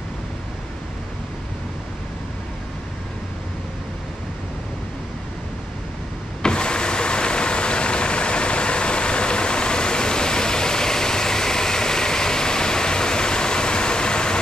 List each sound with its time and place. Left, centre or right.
6.4 s vehicle: left